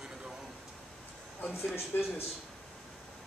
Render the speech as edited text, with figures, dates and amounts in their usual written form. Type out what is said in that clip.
Or go home. Unfinished business.